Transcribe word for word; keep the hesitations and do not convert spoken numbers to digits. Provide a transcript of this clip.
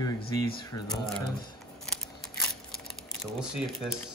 Two Xyz for the Um, Ultras. So we'll see if this.